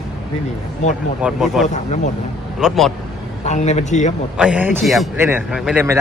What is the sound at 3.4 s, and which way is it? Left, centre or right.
Speech, left.